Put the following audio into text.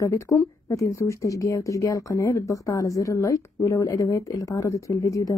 عجبتكم ما تنسوش تشجيع وتشجيع القناة بالضغط على زر ال like، ولو الأدوات اللي اتعرضت في الفيديو ده.